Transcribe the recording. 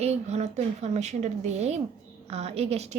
এই ঘনত্ব ইনফরমেশনটা দিয়েই এই গ্যাসটি।